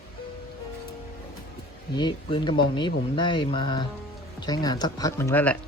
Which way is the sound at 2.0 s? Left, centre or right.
Centre.